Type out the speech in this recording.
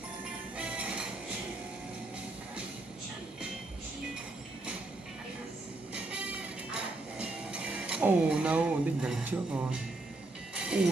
Oh no, địch đằng trước rồi.